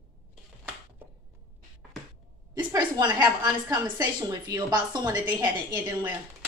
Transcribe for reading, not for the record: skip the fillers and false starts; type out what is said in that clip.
This person want to have an honest conversation with you about someone that they had an ending with.